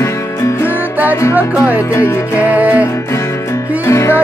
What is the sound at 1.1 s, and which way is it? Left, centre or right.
Music, left.